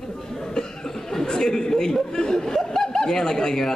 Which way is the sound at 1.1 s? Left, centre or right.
Centre.